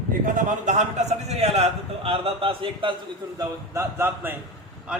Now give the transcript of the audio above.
एखादा माणूस 10 मिनिटासाठी जरी आला तर तो अर्धा तास, एक तास इथून जात नाही. आणि.